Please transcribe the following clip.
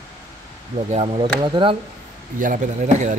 Bloqueamos el otro lateral y ya la pedalera quedaría.